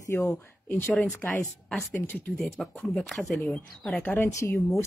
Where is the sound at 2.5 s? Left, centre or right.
Centre.